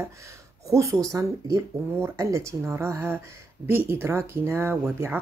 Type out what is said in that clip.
خصوصا للأمور التي نراها بإدراكنا.